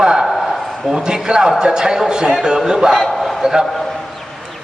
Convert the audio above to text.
ว่าหมู่ที่9จะใช้ลูกสูบเดิมหรือเปล่านะครับ